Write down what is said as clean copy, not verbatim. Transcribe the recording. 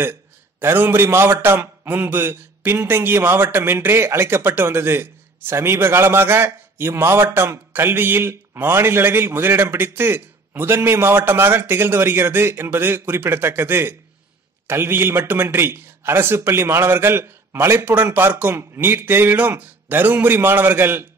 தருமபுரி மாவட்டம் முன்பு பின்தங்கிய மாவட்டம் என்றே அழைக்கப்பட்டு வந்தது. சமீப காலமாக இம்மாவட்டம் கல்வியில் மாநில அளவில் முதலிடம் பிடித்து முதன்மை மாவட்டமாக திகழ்ந்து வருகிறது என்பது குறிப்பிடத்தக்கது. கல்வியில் மட்டுமின்றி அரசு பள்ளி மாணவர்கள் மலைப்புடன் பார்க்கும் நீட் தேர்விலும் தருமபுரி மாணவர்கள்.